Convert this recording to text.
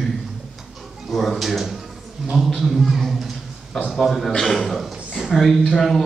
Город где? Molten gold. Расплавленное золото. Our eternal